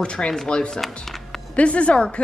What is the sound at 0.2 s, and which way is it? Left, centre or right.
Speech, left.